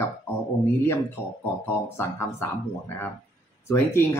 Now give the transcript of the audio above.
กับองค์นี้เลี่ยมทองกรอบทองสั่งทำ3ห่วงนะครับ สวยจริง